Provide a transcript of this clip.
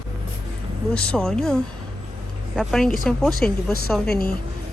Besarnya. RM8.90 je besar macam ni.